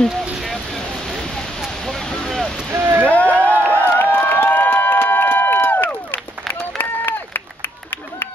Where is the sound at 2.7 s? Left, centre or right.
Right.